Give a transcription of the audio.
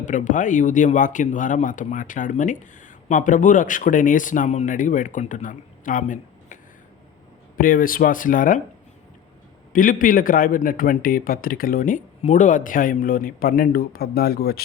ప్రభా, ఈ ఉదయం వాక్యం ద్వారా మాతో మాట్లాడమని మా ప్రభు రక్షకుడైన యేసునామం అడిగి వేడుకుంటున్నాం. ఆమెన్. ప్రియ విశ్వాసులారా, ఫిలిప్పీలకు రాయబడినటువంటి పత్రికలోని 3వ అధ్యాయంలోని 12, 14.